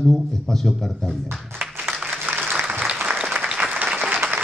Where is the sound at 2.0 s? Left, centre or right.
Right.